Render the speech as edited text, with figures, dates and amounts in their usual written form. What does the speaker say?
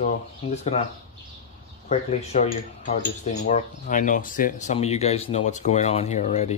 So I'm just gonna quickly show you how this thing works. I know some of you guys know what's going on here already.